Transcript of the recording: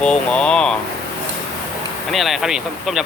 งอ๋อ อันนี้อะไรครับนี่ต้มยำ